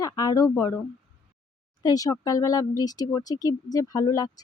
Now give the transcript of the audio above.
আরও বড়। তাই সকালবেলা বৃষ্টি পড়ছে, কি যে ভালো লাগছে।